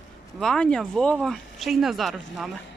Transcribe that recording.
Ваня, Вова, ще й Назар з нами.